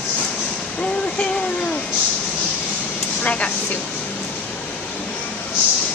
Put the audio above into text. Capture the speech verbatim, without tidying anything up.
Woohoo! And I got soup.